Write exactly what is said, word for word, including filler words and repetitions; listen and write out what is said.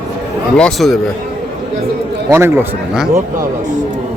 Loss হয়ে যাবে, অনেক লস হবে না? বহুত লস।